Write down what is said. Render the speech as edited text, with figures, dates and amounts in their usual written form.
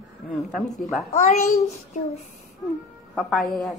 Tamis, di ba? Orange juice. Papaya yan.